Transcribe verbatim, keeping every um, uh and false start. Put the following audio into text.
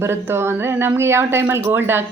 ಬರುತ್ತೋ ಅಂದರೆ ನಮಗೆ ಯಾವ ಟೈಮಲ್ಲಿ ಗೋಲ್ಡ್.